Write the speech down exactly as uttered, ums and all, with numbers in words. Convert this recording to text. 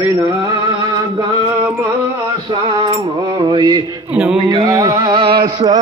गाम सामये।